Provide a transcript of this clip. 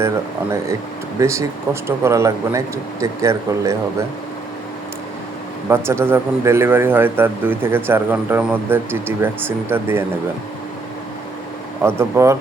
অনেক একটু বেশি কষ্ট করা লাগবে না, একটু টেক কেয়ার করলেই হবে। বাচ্চাটা যখন ডেলিভারি হয় তার 2 থেকে 4 ঘন্টার মধ্যে টিটি ভ্যাকসিনটা দিয়ে নেবেন। অতঃপর।